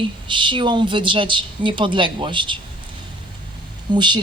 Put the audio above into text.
Siłą wydrzeć niepodległość. Musieli.